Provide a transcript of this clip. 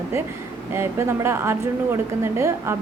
ഇപ്പോൾ നമ്മുടെ അർജുന് കൊടുക്കുന്നുണ്ട്.